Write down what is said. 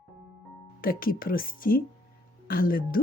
Такі прості, але дуже.